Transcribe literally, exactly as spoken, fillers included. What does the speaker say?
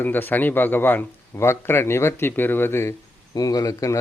இருந்த சனி பகவான் வக்ர நிவர்த்தி பெறுவது உங்களுக்கு.